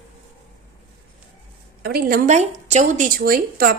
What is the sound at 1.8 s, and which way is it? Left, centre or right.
Speech, right.